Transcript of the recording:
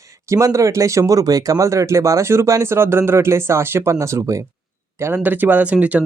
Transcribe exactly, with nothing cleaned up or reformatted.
किमान दर भेटले शंभर रुपये, कमाल दर भेटले बाराशे रुपये आणि सर्वात दर भेटले सहाशे पन्नास रुपये. त्यानंतरची बाजार समिती.